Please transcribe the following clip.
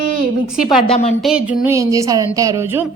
Mixie పడదామంటే జున్ను ఏం చేశాడంటే ఆ రోజు.